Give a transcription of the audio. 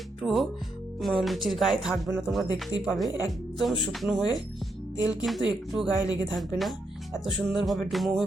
একটুও লুচির গায়ে থাকবে না, তোমরা দেখতেই পাবে একদম শুকনো হয়ে, তেল কিন্তু একটু গায়ে লেগে থাকবে না, এত সুন্দরভাবে ডুমো হয়ে।